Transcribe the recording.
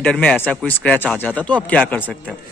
में ऐसा कोई स्क्रैच आ जाता है तो आप क्या कर सकते हैं।